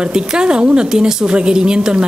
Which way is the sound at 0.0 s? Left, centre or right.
Centre.